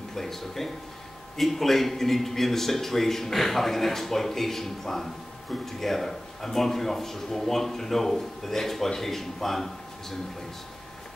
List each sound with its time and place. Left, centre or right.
0.1 s speech: centre